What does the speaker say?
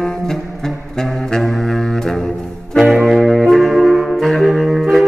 (no speech)